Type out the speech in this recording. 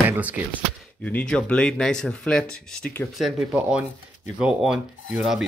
Handle scales. You need your blade nice and flat. Stick your sandpaper on, you go on, you rub it.